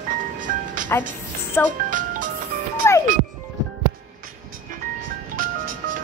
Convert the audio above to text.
I'm so excited.